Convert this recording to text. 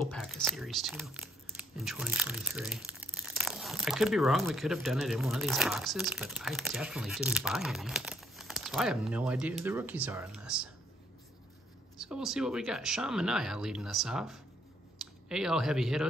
Pack of Series 2 in 2023. I could be wrong. We could have done it in one of these boxes, but I definitely didn't buy any. So I have no idea who the rookies are in this. So we'll see what we got. Sean Manaea leading us off. AL Heavy Hitter.